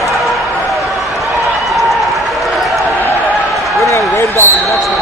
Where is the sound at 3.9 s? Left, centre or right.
Left.